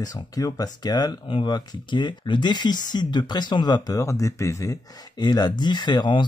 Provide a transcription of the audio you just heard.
En kilopascal, on va cliquer le déficit de pression de vapeur, DPV, et la différence.